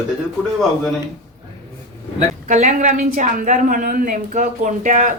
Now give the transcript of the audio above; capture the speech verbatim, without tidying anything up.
त्याच्यात कुठे वावगं नाही. कल्याण ग्रामीणचे आमदार म्हणून नेमकं कोणत्या?